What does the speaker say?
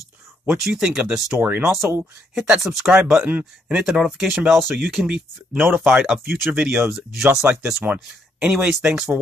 what you think of this story. And also hit that subscribe button and hit the notification bell so you can be notified of future videos just like this one. Anyways, thanks for